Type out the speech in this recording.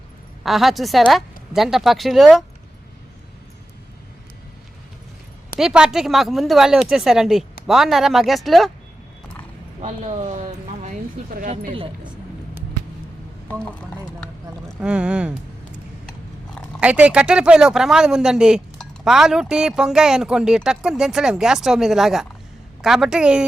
ఆహా, చూసారా జంట పక్షులు. టీ పార్టీకి మాకు ముందు వాళ్ళే వచ్చేసారండి. బాగున్నారా మా గెస్టులు? వాళ్ళు నా ఇన్సుల్ ప్రకారం. పొంగకుండా ఇలా కలబెట్టి. అయితే ఈ కట్టెల పొయ్యిలో ప్రమాదం ఉందండి. పాలు టీ పొంగాయి అనుకోండి, టక్కుని దించలేం గ్యాస్ స్టవ్ మీద లాగా. కాబట్టి.